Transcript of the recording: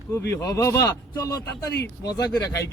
কবি হ বাবা, চলো তাড়াতাড়ি মজা করে খাই।